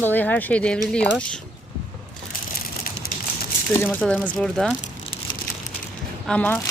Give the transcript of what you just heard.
Dolayı her şey devriliyor. Sürpriz yumurtalarımız burada. Ama